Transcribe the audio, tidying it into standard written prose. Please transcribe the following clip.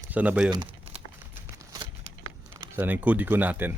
Saan na ba yun? Saan yung kodigo natin?